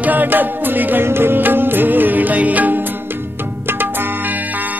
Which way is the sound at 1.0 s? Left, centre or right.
Right.